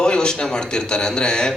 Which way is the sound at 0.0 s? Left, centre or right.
Left.